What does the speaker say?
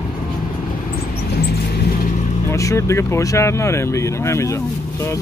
ما شورت دیگه پوشر ناریم بگیریم، همینجا.